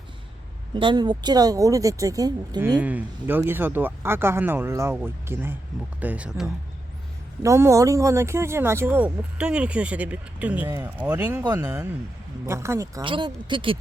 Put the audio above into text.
그다음에 목질하고 오래됐죠, 이게 목둥이. 여기서도 아가 하나 올라오고 있긴 해. 목도에서도. 너무 어린 거는 키우지 마시고 목둥이를 키우셔야 돼. 목둥이. 네, 어린 거는 뭐 약하니까. 특히.